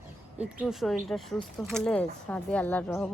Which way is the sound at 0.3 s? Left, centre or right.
Centre.